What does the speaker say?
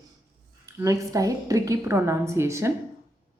Next आहे tricky pronunciation.